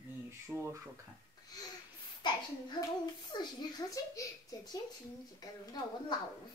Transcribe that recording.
你说说看。 30年河东，40年河西，这天晴也该轮到我老。